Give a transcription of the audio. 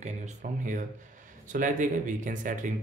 Can use from here. So like that we can set ringtone.